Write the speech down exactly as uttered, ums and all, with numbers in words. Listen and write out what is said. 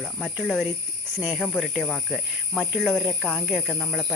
മറ്റുള്ളവരിൽ സ്നേഹം പുരട്ടിയ വാക്കുകൾ, മറ്റുള്ളവരുടെ കാങ്കയൊക്കെ നമ്മളെ.